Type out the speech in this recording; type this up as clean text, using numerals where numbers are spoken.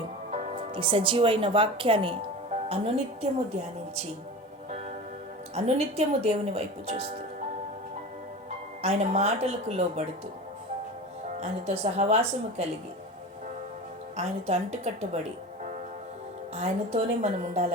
ఈ సజీవమైన వాక్యాన్ని అనునిత్యము ధ్యానించి, అనునిత్యము దేవుని వైపు చూస్తూ, ఆయన మాటలకు లోబడుతూ, ఆయనతో సహవాసము కలిగి, ఆయనతో అంటుకట్టబడి, ఆయనతోనే మనం ఉండాలి.